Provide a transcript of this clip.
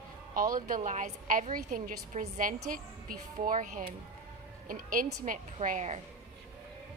All of the lies, everything, just present it before him in intimate prayer.